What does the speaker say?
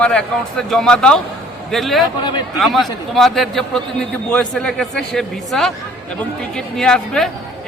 অ্যাকাউন্টসে জমা দাও, দিলে আমার তোমাদের যে প্রতিনিধি বোয়েসেলে গেছে সে ভিসা এবং টিকিট নিয়ে আসবে।